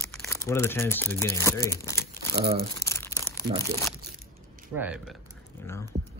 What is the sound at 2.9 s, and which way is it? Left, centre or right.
Crumpling, centre.